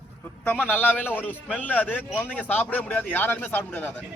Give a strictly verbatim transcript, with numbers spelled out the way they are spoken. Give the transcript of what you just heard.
சுத்தமா நல்லாவே இல்லை. ஒரு ஸ்மெல் அது. குழந்தைங்க சாப்பிடவே முடியாது, யாராலுமே சாப்பிட முடியாது அதை.